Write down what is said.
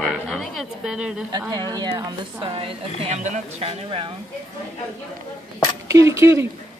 I think it's better to Okay, yeah, on this side. Okay, I'm gonna turn around. Kitty, kitty.